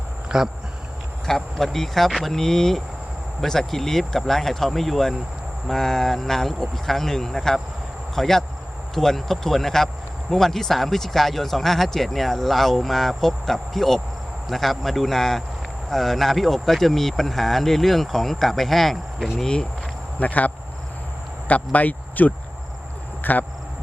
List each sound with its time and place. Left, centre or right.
0.3 s speech: centre
1.5 s speech: centre
20.1 s speech: left